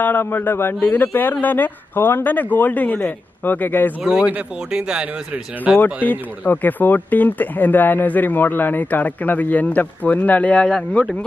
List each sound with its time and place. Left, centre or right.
0.0 s speech: left
4.0 s speech: centre
6.0 s speech: left